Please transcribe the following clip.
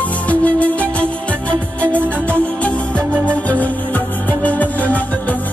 (no speech)